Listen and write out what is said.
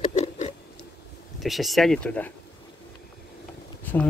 Ты сейчас сядет туда.